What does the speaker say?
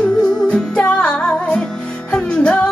Died, and